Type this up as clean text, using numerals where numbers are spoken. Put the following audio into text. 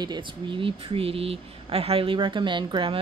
It's really pretty. I highly recommend.